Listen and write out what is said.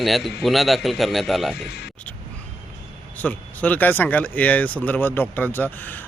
गुन्हा दाखल करण्यात आला आहे. सर, काय सांगाल AI संदर्भात डॉक्टरांचा?